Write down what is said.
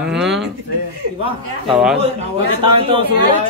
Sí. Cabal. Porque estaba en todo su derecho.